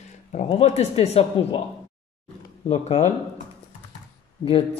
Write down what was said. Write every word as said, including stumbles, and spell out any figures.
Alors on va tester ça pour voir. Local get.